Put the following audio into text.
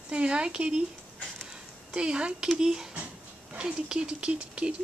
Say hi, kitty. Say hi, kitty. Kitty, kitty, kitty, kitty.